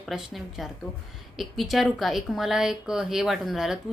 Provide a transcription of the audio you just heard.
प्रश्न विचारतो, एक विचारू का? एक मला एक हे वाटून राहिलं, तू.